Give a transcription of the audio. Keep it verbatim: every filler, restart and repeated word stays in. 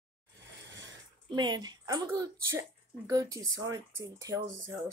Man, I'm gonna go check, go to Sonic and Tails' house.